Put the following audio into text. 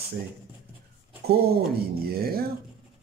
C colinéaire.